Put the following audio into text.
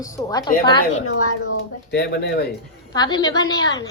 શું આ તો તે બનાવ્યા. ભાભીનો વારો હવે. તે બનાવ્યા. ભાભી, મેં બનાવ્યા.